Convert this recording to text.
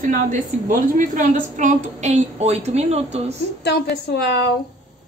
Final desse bolo de micro-ondas pronto em 8 minutos. Então, pessoal,